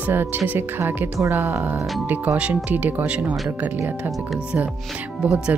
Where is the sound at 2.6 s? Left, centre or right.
Right.